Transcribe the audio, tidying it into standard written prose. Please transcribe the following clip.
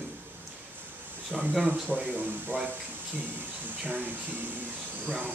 So I'm going to play on the black keys, the China keys, round.